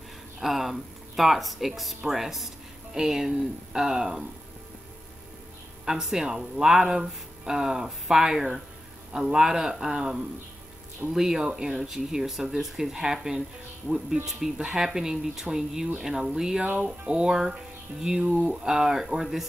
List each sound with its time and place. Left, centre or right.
0.4 s speech: centre
5.9 s speech: centre
16.6 s speech: right; by 19.4 s centre